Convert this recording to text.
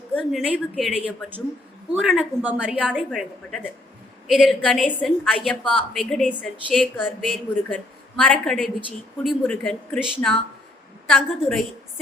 நினைவு கேடயம் மற்றும் பூரண கும்ப மரியாதை வழங்கப்பட்டது. இதில் கணேசன், ஐயப்பா, வெங்கடேசன், சேகர், வேல்முருகன், மரக்கடை விஜி, புலிமுருகன், கிருஷ்ணா, தங்கதுரை,